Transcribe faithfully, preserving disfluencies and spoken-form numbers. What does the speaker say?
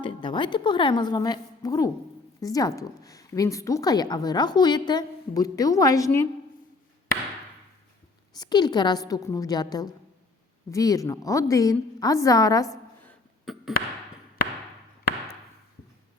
Давайте пограємо з вами в гру з дятлом. Він стукає, а ви рахуєте. Будьте уважні. Скільки раз стукнув дятел? Вірно, один. А зараз?